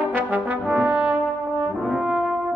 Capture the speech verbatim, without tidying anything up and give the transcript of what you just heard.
(no speech)